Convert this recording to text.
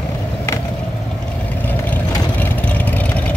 (no speech)